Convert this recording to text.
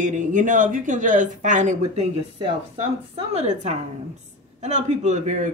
You know, if you can just find it within yourself some of the times. I know people are very